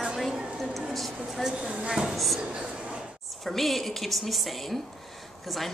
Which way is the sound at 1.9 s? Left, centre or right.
Centre.